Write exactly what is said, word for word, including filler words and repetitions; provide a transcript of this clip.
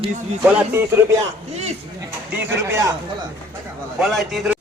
बोला तीस रुपया, तीस रुपया, बोला तीस.